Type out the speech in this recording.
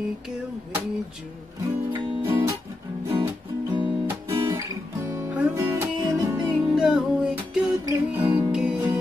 It with you. I really think that we could make it.